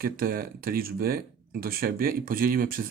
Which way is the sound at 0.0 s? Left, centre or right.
Right.